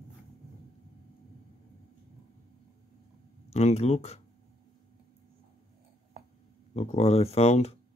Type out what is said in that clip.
And look what I found.